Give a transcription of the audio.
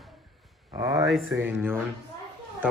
Ay, señor.